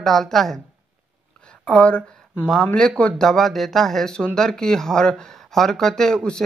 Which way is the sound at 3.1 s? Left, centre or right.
Centre.